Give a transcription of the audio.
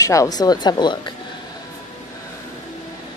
Shelves, so let's have a look.